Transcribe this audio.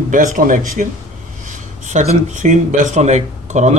Best on axial, certain scene best on coronal.